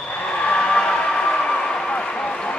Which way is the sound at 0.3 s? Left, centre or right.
Left.